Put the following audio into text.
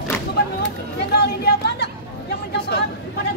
Gubernur Jenderal Hindia Belanda yang menjabat pada.